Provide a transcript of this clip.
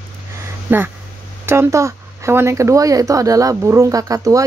Nah, contoh hewan yang kedua yaitu adalah burung kakatua.